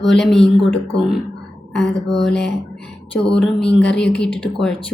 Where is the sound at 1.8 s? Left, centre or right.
Centre.